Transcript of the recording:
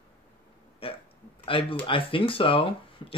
I think so.